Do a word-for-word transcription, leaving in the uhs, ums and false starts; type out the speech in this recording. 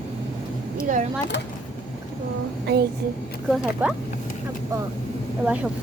이거 얼마죠? 어, 아니 그 그거 살 거야? 아, 어. 맛이 없어.